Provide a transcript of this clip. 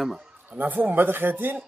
Kanaafuu uummata keetiin.